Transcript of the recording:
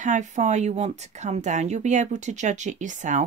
How far you want to come down, you'll be able to judge it yourself.